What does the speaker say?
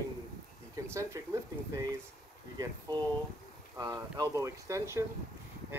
The concentric lifting phase, you get full elbow extension.